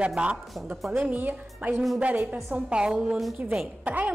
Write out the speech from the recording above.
Cuiabá por conta da pandemia, mas me mudarei para São Paulo no ano que vem. Praia.